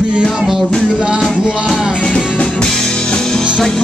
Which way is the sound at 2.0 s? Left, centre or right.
Left.